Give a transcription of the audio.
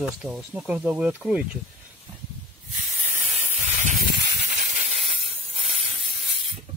Осталось. Но когда вы откроете,